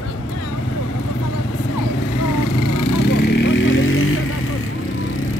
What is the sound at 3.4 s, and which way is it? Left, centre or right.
Vehicle, left.